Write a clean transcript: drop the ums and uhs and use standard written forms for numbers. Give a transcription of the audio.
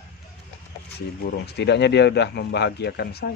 Si burung, setidaknya dia udah membahagiakan saya.